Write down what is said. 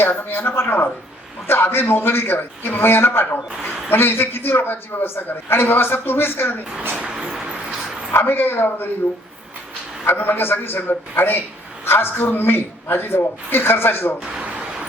यांना मी यांना पाठवणार आहे. फक्त आधी नोंदणी करायची की मी यांना पाठवणार, म्हणजे इथे किती लोकांची व्यवस्था करायची आणि व्यवस्था तुम्हीच करणे, आम्ही काही जबाबदारी घेऊ? आम्ही म्हणजे सगळी संघटना आणि खास करून मी, माझी जबाबदारी की खर्चाची जबाबदारी.